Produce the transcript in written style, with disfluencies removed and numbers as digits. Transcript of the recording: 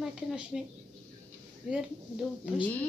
Мекунаш.